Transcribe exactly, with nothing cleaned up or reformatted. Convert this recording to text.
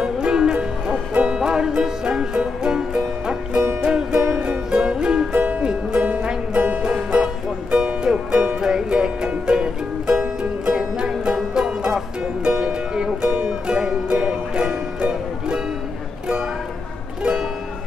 Rosalina, ao pombar de São João, à quinta da Rosalina. Minha mãe mandou-me à fonte, eu quebrei a cantarinha. Minha mãe mandou-me à fonte, eu quebrei a cantarinha.